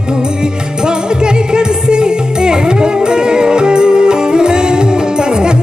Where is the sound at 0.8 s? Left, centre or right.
Right.